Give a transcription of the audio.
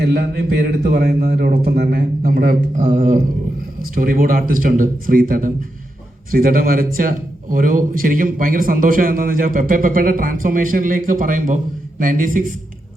എല്ലാവരുടെയും പേരെടുത്ത് പറയുന്നതിനോടൊപ്പം തന്നെ നമ്മുടെ story board artist ഉണ്ട് ശ്രീതേട്ടൻ. ശ്രീതേട്ടൻ വരച്ച ഓരോ ശരിക്കും ഭയങ്കര സന്തോഷം എന്താണെന്ന് വെച്ചാൽ പെപ്പയുടെ ട്രാൻസ്ഫോർമേഷനിലേക്ക് പറയുമ്പോൾ 96.